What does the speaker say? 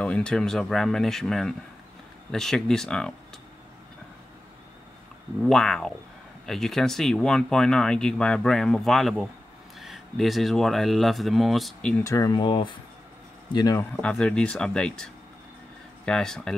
In terms of RAM management, let's check this out. Wow, as you can see, 1.9 gigabyte RAM available. This is what I love the most in terms of, you know, after this update. Guys, I